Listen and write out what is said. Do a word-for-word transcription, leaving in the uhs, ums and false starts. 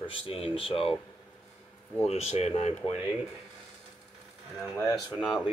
Pristine, so we'll just say a nine point eight. And then last but not least,